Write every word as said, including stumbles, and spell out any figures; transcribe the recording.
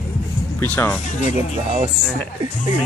Preach on. You're gonna get into the house.